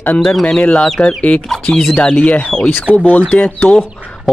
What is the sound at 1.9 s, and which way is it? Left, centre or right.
Speech, left.